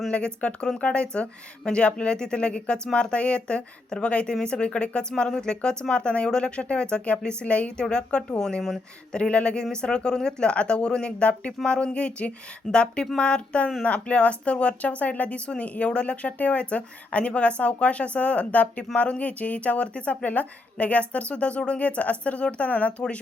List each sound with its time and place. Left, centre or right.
0.1 s speech: left